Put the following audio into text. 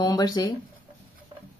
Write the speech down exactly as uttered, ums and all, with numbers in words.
नवंबर से।